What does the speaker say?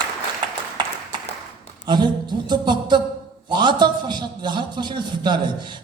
अरे तू तर फक्त 5च वर्षात, 10च वर्षाने सुटणार आहे.